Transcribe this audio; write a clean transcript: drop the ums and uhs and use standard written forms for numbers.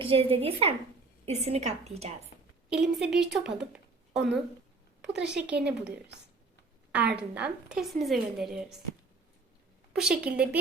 Dökeceğiz dediysem üstünü kaplayacağız. Elimize bir top alıp onu pudra şekerine buluyoruz. Ardından tepsimize gönderiyoruz. Bu şekilde bir